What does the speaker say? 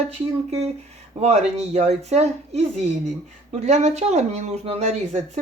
Начинки, варені яйця і зелень. Ну, для начала мені нужно нарізати.